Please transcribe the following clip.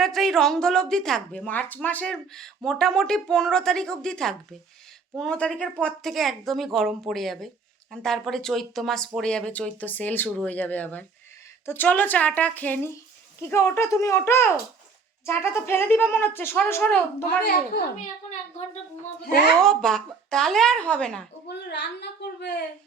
এই রংদোল অবধি থাকবে, মার্চ মাসের মোটামুটি 15 তারিখ অবধি থাকবে। 15 তারিখের পর থেকে একদমই গরম পড়ে যাবে, কারণ তারপরে চৈত্র মাস পড়ে যাবে, চৈত্র সেল শুরু হয়ে যাবে আবার। তো চলো চাটা খেয়ে নি। কি গো ওটো, তুমি ওটো, চাটা তো ফেলে দিবা মনে হচ্ছে। সরো সরো তোমার। আমি এখন 1 ঘন্টা ঘুমাবো। ও বাবা, তাহলে আর হবে না। ও বললো রান্না করবে।